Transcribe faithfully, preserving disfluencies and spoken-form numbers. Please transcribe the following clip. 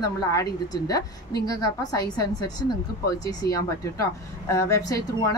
നമ്മൾ ആഡ് ചെയ്തിട്ടുണ്ട്. നിങ്ങൾക്ക് അപ്പോൾ സൈസ് അനുസരിച്ച് നിങ്ങൾക്ക് പർച്ചേസ് ചെയ്യാൻ പറ്റും കേട്ടോ. വെബ്സൈറ്റ് ത്രൂ ആണ്.